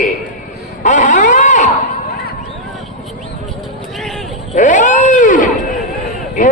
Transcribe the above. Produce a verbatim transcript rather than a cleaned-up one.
ఆహా! ఏయ్!